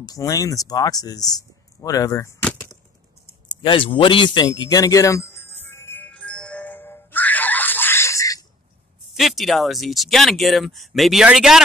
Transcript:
Plain this box is. Whatever. Guys, what do you think? You gonna get them? $50 each. You gonna get them? Maybe you already got them.